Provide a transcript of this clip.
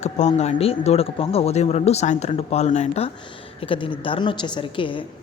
పోంగా అండి, దూడకు పోంగా ఉదయం 2 సాయంత్రం 2 పాలు ఉన్నాయంట. ఇక దీని ధరను వచ్చేసరికి.